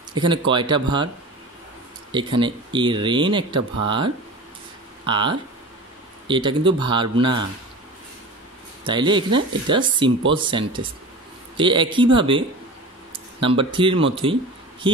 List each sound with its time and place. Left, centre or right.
0.1 s speech: centre
2.1 s speech: centre
8.8 s speech: centre